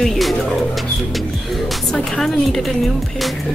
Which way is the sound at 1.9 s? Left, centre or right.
Centre.